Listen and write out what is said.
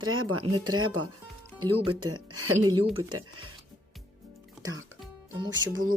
Треба, не треба, любите, не любите. Так, тому що було.